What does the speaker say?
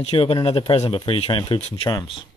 Don't you open another present before you try and poop some charms?